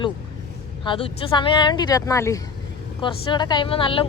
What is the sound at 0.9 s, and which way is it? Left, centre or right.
Speech, centre.